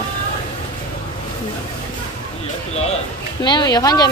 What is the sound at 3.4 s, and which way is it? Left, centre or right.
Speech, centre.